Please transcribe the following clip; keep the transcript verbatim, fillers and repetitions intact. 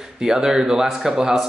The other, the last couple houses